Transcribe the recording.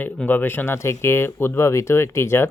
গবেষণা থেকে উদ্ভাবিত একটি জাত।